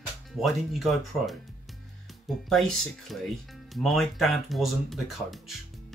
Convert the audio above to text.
Why didn't you go pro? Well, basically, my dad wasn't the coach.